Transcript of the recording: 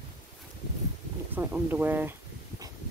Looks like underwear.